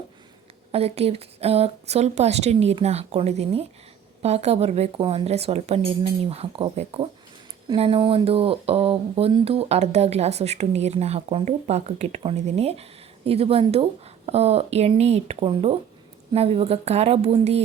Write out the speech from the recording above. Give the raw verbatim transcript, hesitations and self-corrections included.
ಅದಕ್ಕೆ ಸ್ವಲ್ಪ ಅಷ್ಟೇ ನೀರನ್ನ ಹಾಕ್ಕೊಂಡಿದ್ದೀನಿ. ಪಾಕ ಬರಬೇಕು ಅಂದರೆ ಸ್ವಲ್ಪ ನೀರನ್ನ ನೀವು ಹಾಕ್ಕೋಬೇಕು. ನಾನು ಒಂದು ಒಂದು ಅರ್ಧ ಗ್ಲಾಸಷ್ಟು ನೀರನ್ನ ಹಾಕ್ಕೊಂಡು ಪಾಕಕ್ಕೆ ಇಟ್ಕೊಂಡಿದ್ದೀನಿ. ಇದು ಬಂದು ಎಣ್ಣೆ ಇಟ್ಕೊಂಡು ನಾವಿವಾಗ ಖಾರ ಬೂಂದಿ.